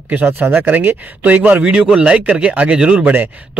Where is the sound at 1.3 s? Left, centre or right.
Right.